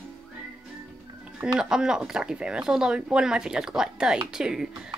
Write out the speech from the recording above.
I'm not exactly famous, although one of my videos got like 32.